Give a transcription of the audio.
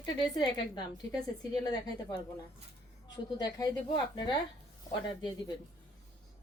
একটা ড্রেসের এক এক দাম, ঠিক আছে? সিরিয়ালে দেখাইতে পারবো না, শুধু দেখাই দেবো, আপনারা অর্ডার দিয়ে দিবেন।